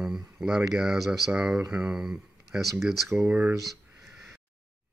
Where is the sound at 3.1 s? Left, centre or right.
Centre.